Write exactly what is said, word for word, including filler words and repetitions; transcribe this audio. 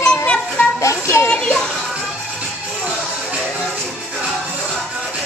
Thank you.